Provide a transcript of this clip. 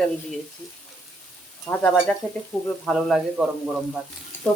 তেল দিয়েছি। ভাজা ভাজা খেতে খুবই ভালো লাগে গরম গরম ভাত। তো।